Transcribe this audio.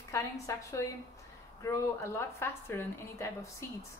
Cuttings actually grow a lot faster than any type of seeds.